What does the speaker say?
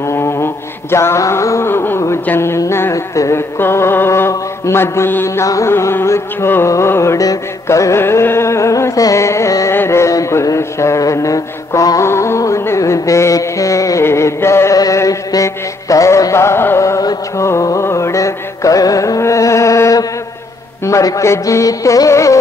जाऊं जन्नत को मदीना छोड़ कर, सैर गुलशन कौन देखे दश्त तैबा छोड़ कर। मर के जीते।